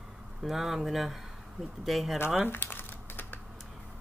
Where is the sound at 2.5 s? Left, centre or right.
Left.